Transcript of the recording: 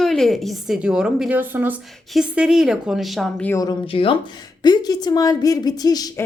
Şöyle hissediyorum, biliyorsunuz hisleriyle konuşan bir yorumcuyum. Büyük ihtimal bir bitiş.